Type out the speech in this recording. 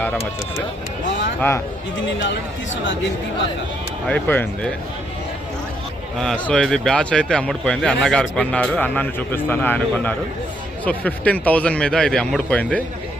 బేరం వచ్చేసి. ఇది నేను ఆల్రెడీ తీసుకున్నా, దీనికి దీపాక. అయిపోయింది. సో ఇది బ్యాచ్ అయితే అమ్ముడుపోయింది. అన్నగారు కొన్నారు, అన్నని చూపిస్తాను, ఆయన కొన్నారు. సో 15,000 మీద ఇది అమ్ముడుపోయింది.